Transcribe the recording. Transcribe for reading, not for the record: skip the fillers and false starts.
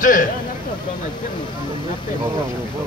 Ty!